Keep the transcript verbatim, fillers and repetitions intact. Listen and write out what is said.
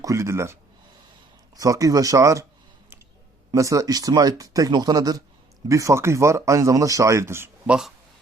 Kullidirler. Fakih ve şair mesela içtima ettiği tek nokta nedir? Bir fakih var, aynı zamanda şairdir. Bak.